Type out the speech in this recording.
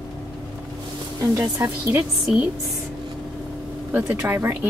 And does have heated seats, both the driver